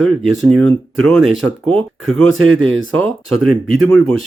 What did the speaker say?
예수님은 드러내셨고 그것에 대해서 저들의 믿음을 보시고